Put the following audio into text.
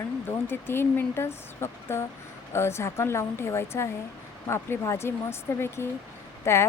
2 ते 3 मिनटंच फक्त झाकण लावून ठेवायचं आहे. मग आपली भाजी मस्तपैकी तयार.